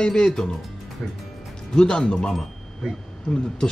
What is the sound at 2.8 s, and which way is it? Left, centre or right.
Speech, right.